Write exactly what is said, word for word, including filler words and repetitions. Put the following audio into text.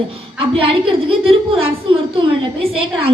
அப்படி அடிக்கிறதுக்கு திருப்பூர் அரசு மருத்துவமனையில் போய் சேர்க்குறாங்க.